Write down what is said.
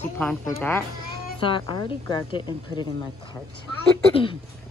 Coupon for that. So I already grabbed it and put it in my cart.